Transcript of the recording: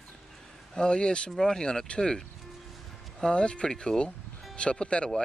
Oh yeah, some writing on it too. Oh, that's pretty cool. So I put that away.